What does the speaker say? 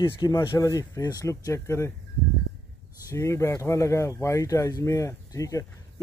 इसकी माशाल्लाह जी face look check करें, सींग बैठवा लगा है, वाइट आइज में है, ठीक है।